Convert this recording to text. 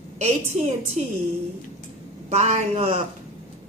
AT&T buying up